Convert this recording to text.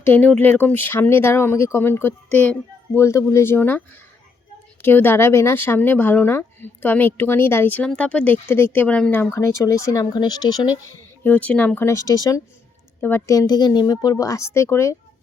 ট্রেনে উঠলে এরকম সামনে দাঁড়াও, আমাকে কমেন্ট করতে বলতে ভুলে যেও না। কেউ দাঁড়াবে না সামনে, ভালো না। তো আমি একটুখানি দাঁড়িয়েছিলাম, তারপর দেখতে দেখতে এবার আমি নামখানায় চলে এসেছি, নামখানা স্টেশনে। এ হচ্ছে নামখানা স্টেশন। এবার ট্রেন থেকে নেমে পড়বো আস্তে করে।